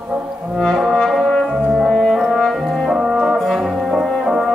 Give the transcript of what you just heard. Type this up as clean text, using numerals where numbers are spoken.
(no speech)